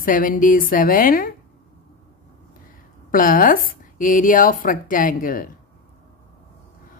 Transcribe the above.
77 plus area of rectangle.